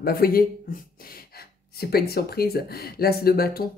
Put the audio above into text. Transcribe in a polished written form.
Bah voyez, c'est pas une surprise. L'as de bâton.